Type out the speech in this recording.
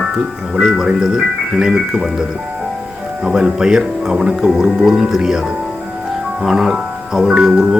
அவளை வரைந்தது நினைவிற்கு வந்தது. அவள் பெயர் அவனுக்கு ஒருபோதும் தெரியாது. ஆனால் அவளுடைய உருவம்.